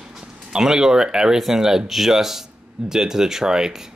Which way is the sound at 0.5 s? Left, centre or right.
Centre.